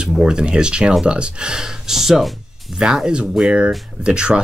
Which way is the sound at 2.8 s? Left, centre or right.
Centre.